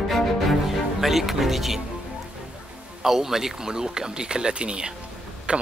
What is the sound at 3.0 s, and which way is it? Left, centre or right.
Speech, centre.